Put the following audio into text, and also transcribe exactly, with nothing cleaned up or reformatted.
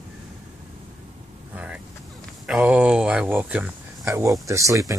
All right. Oh, I woke him. I woke the sleeping.